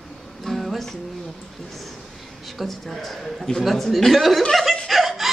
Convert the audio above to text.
What's the name of the place? She got it out. I've forgotten the name of the place.